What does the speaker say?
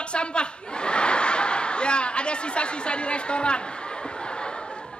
Sampah. Ya, ada sisa-sisa di restoran.